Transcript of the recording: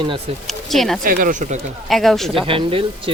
আছে। চেন আছে। 1100 টাকা। 1100 টাকা। হ্যান্ডেল।